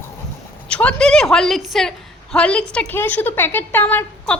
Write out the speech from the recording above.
ছোট দিদি হরলিক্সটা খেয়ে শুধু প্যাকেটটা আমার।